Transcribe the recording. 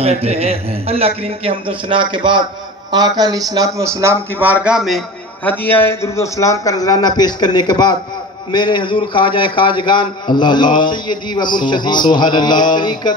बैठे हैं। अल्लाह करीम की हम्द सना के बाद आका अलैहिस्सलाम की बारगाह में हदिया दुरूद सलाम का नजराना पेश करने के बाद मेरे हुजूर ख्वाजा ख्वाजगान अल्लाह सय्यदी व मुर्शिदी सुभान अल्लाह। तरीक़त।